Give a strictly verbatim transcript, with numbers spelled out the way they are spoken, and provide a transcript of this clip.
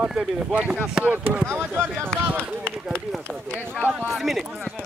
Foarte bine, foarte ușor până la nu nimic, e bine așa. Mine.